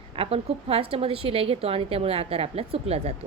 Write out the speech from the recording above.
आपण खूप फास्टमध्ये शिलाई घेतो आणि त्यामुळे आकार आपला चुकला जातो.